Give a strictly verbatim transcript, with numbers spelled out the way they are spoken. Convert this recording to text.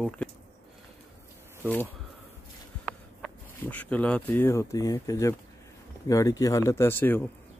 उठ के। तो मुश्किलात ये होती हैं कि जब गाड़ी की हालत ऐसे हो।